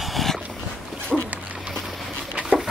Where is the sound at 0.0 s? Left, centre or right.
Centre.